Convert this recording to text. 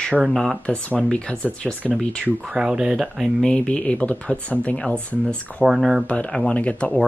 Sure not this one because it's just going to be too crowded. I may be able to put something else in this corner, but I want to get the